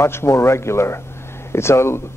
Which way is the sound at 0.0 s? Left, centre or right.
Left.